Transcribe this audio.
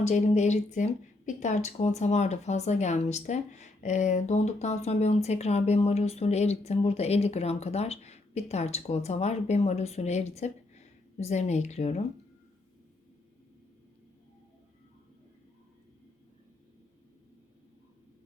Önce elimde erittiğim bitter çikolata vardı, fazla gelmişti. Donduktan sonra ben onu tekrar benmari usulü erittim. Burada 50 gram kadar bitter çikolata var. Benmari usulü eritip üzerine ekliyorum.